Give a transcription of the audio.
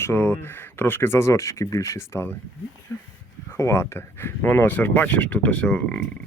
Що трошки зазорчики більші стали. Хвате. Воно ось ж бачиш, тут ось.